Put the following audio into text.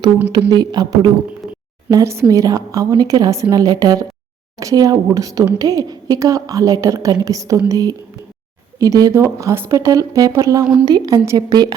ఉంటుంది. అప్పుడు నర్స్ మీరా అవనికి రాసిన లెటర్ అక్షయ ఊడుస్తుంటే ఇక ఆ లెటర్ కనిపిస్తుంది. ఇదేదో హాస్పిటల్ పేపర్లా ఉంది అని చెప్పి.